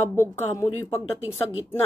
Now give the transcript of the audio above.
Kabog ka mo yung pagdating sa gitna.